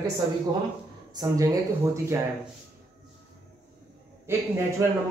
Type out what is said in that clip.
सभी को हम समझेंगे कि होती क्या है। एक नेचुरल नंबर।